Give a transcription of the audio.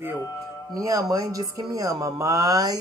Minha mãe diz que me ama, mas.